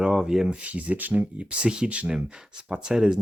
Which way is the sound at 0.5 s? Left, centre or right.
Right.